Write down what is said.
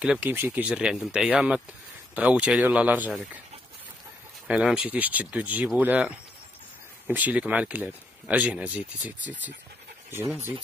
الكلاب كيمشي كيجري عندهم، تعيا ما تغوت عليه ولا لا رجع لك. الا ما مشيتيش تشدو تجيبو ولا يمشي لك مع الكلاب. اجي هنا، زيد زيد زيد زيد، اجي هنا، زيد.